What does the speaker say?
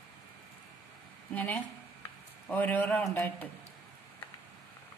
ഇങ്ങനെ ഓരോ റൗണ്ടായിട്ട്.